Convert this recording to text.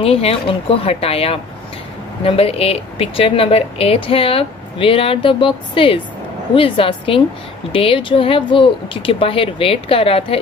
हैं उनको हटाया। Picture number 8 है अब। Where are the boxes? Who is asking? Dave जो है वो क्योंकि बाहर वेट कर रहा था।